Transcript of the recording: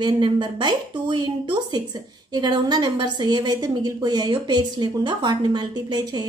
Number by 2 into 6. ఇక్కడ ఉన్న numbers ఏవైతే మిగిలిపోయాయో పేర్స్ లేకుండా వాటిని మల్టిప్లై.